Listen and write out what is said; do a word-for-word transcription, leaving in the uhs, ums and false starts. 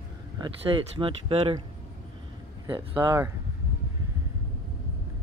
I'd say it's much better. That flower.